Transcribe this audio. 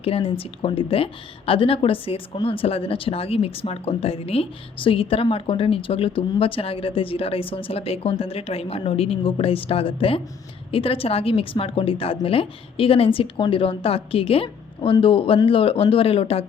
ಅಕ್ಕಿನ ನೆನೆಸಿಟ್ಕೊಂಡಿದ್ದೆ, ಅದನ್ನು ಕೂಡ ಸೇರಿಸ್ಕೊಂಡು ಒಂದ್ಸಲ ಅದನ್ನು ಚೆನ್ನಾಗಿ ಮಿಕ್ಸ್ ಮಾಡ್ಕೊತಾ ಇದ್ದೀನಿ. ಸೊ ಈ ಥರ ಮಾಡಿಕೊಂಡ್ರೆ ನಿಜವಾಗ್ಲೂ ತುಂಬ ಚೆನ್ನಾಗಿರುತ್ತೆ ಜೀರಾ ರೈಸ್. ಒಂದ್ಸಲ ಬೇಕು ಅಂತಂದರೆ ಟ್ರೈ ಮಾಡಿ ನೋಡಿ, ನಿಮಗೂ ಕೂಡ ಇಷ್ಟ ಆಗುತ್ತೆ. ಈ ಥರ ಚೆನ್ನಾಗಿ ಮಿಕ್ಸ್ ಮಾಡ್ಕೊಂಡಿದ್ದಾದಮೇಲೆ ಈಗ ನೆನೆಸಿಟ್ಕೊಂಡಿರೋಂಥ ಅಕ್ಕಿಗೆ 1.5 ಲೋಟ.